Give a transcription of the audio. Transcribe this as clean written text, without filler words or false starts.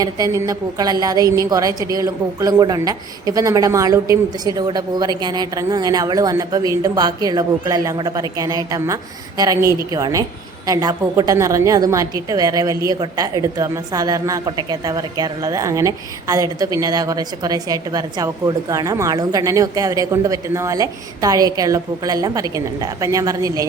നേരത്തെ നിന്ന പൂക്കളല്ലാതെ ഇനിയും കുറേ ചെടികളും പൂക്കളും കൂടെ ഉണ്ട്. ഇപ്പം നമ്മുടെ മാളൂട്ടി മുത്തശ്ശിയുടെ കൂടെ പൂ പറിക്കാനായിട്ട് ഇറങ്ങും. അങ്ങനെ അവൾ വന്നപ്പോൾ വീണ്ടും ബാക്കിയുള്ള പൂക്കളെല്ലാം കൂടെ പറിക്കാനായിട്ട് അമ്മ ഇറങ്ങിയിരിക്കുവാണേ. കണ്ട ആ പൂക്കുട്ട നിറഞ്ഞ് അത് മാറ്റിയിട്ട് വേറെ വലിയ കൊട്ട എടുത്തു. അമ്മ സാധാരണ ആ കൊട്ടയ്ക്കകത്താണ് പറിക്കാറുള്ളത്. അങ്ങനെ അതെടുത്തു. പിന്നെ അതാ കുറേശ്ശെ കുറേശ്ശെയായിട്ട് പറിച്ച് അവൾക്ക് കൊടുക്കുകയാണ്. മാളും കണ്ണനും ഒക്കെ അവരെ കൊണ്ട് പറ്റുന്ന പോലെ താഴെയൊക്കെയുള്ള പൂക്കളെല്ലാം പറിക്കുന്നുണ്ട്. അപ്പം ഞാൻ പറഞ്ഞില്ലേ,